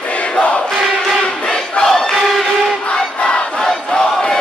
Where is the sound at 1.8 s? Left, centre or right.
Centre.